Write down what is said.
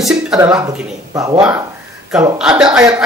Prinsip adalah begini, bahwa kalau ada ayat-ayat